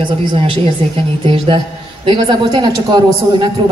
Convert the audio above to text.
Ez a bizonyos érzékenyítés, de igazából tényleg csak arról szól, hogy megpróbáljuk.